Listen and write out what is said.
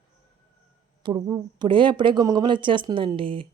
ఇప్పుడే అప్పుడే గుమగుమలు వచ్చేస్తుందండి.